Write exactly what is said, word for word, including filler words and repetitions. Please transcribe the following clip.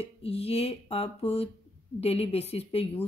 ये आप daily basis पे यूज़।